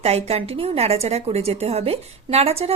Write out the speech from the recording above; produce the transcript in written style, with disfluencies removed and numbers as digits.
তাই কন্টিনিউ নাড়াচাড়া করে যেতে হবে। নাড়াচাড়া।